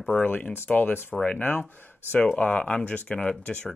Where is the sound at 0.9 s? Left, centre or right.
Left.